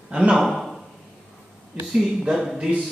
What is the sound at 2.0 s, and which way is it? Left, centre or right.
Speech, centre.